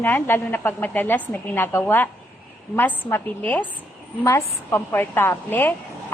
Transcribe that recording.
Lalo na pag madalas na ginagawa, mas mabilis, mas komportable.